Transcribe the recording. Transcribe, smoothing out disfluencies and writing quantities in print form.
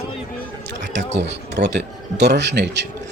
А також проти дорожнечі.